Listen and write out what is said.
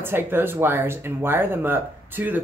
Take those wires and wire them up to the